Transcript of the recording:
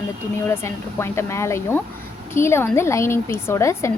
அந்த துணியோட சென்டர் பாயிண்ட்டை மேலேயும் கீழே வந்து லைனிங் பீஸோட சென்டர்.